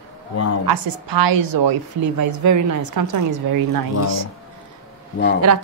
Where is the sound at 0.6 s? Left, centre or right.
Right.